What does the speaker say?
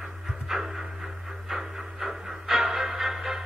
(no speech)